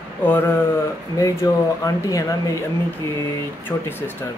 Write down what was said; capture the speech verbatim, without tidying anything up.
और मेरी जो आंटी है ना, मेरी अम्मी की छोटी सिस्टर।